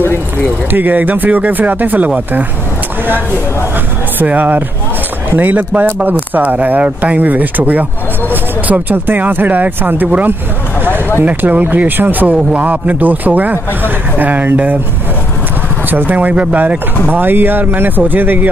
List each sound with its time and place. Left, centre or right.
0.7 s speech: right
4.3 s speech: right
15.9 s speech: right